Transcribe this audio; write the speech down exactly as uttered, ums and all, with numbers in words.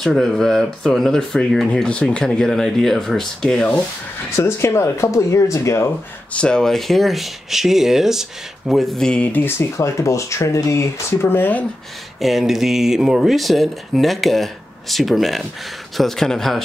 Sort of uh, throw another figure in here just so you can kind of get an idea of her scale. So this came out a couple of years ago. So uh, here she is with the D C Collectibles Trinity Superman and the more recent NECA Superman. So that's kind of how